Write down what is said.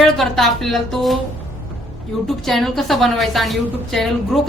करता आपल्याला तो यूट्यूब चॅनल कसा बनवायचा आणि YouTube channel grow.